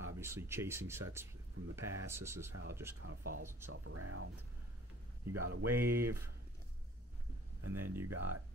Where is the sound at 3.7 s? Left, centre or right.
Right.